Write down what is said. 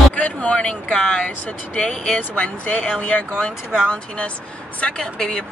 Good morning, guys. So today is Wednesday and we are going to Valentina's second baby.